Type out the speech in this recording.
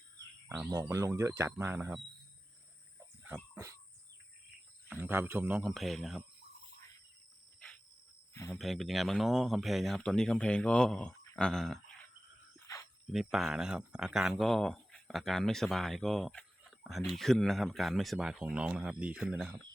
หมอกมันลงเยอะจัดมากนะครับ ครับ พาไปชมน้องคำแพงนะครับ น้องคำแพงเป็นยังไงบ้างเนาะคำแพงนะครับ ตอนนี้คำแพงก็ อยู่ในป่านะครับ อาการไม่สบายก็ ดีขึ้นนะครับ อาการไม่สบายของน้องนะครับ ดีขึ้นเลยนะครับ